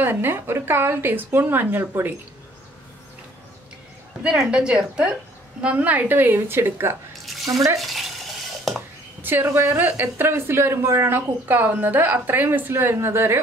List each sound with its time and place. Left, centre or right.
0.0 s speech: right
4.2 s a woman's voice: centre; by 7.0 s right
7.4 s speech: right
7.7 s stir: centre
8.7 s speech: right